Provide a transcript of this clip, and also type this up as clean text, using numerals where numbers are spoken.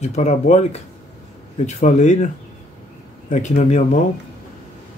De parabólica, eu te falei, né? Aqui na minha mão.